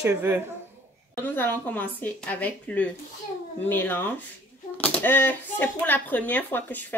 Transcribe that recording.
Cheveux. Nous allons commencer avec le mélange. C'est pour la première fois que je fais.